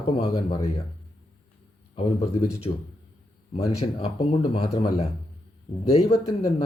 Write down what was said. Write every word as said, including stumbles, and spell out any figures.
അപ്പമാകാൻ പറയുക. അവൻ പ്രതിവചിച്ചു, മനുഷ്യൻ അപ്പം കൊണ്ട് മാത്രമല്ല, ദൈവത്തിന്റെ.